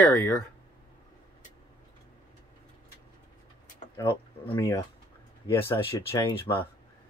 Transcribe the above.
Carrier. Oh, let me, I guess I should change my